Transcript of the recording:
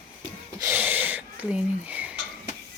Cleaning.